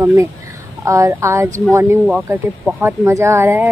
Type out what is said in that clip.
में। और आज मॉर्निंग वॉक करके बहुत मज़ा आ रहा है।